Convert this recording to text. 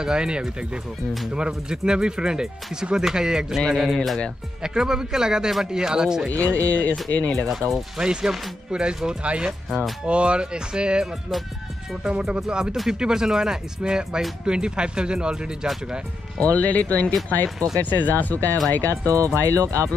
लगाया नहीं अभी तक। देखो तुम्हारा जितने भी फ्रेंड है किसी को देखा ये एग्जॉस्ट नहीं लगाया। एक्रापोविक का लगाते हैं बट ये अलग से ये नहीं लगाता वो भाई। इसका प्राइस बहुत हाई है। हाँ। और ऐसे मतलब छोटा मोटा मतलब अभी तो 50% हुआ है ना इसमें भाई, 25,000 ऑलरेडी जा चुका है। ऑलरेडी 25 पॉकेट से जा चुका है भाई का। तो भाई लोग आप।